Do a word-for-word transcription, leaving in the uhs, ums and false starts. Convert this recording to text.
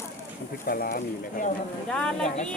น้ำพริกปลาร้ามีไหมครับ จานละ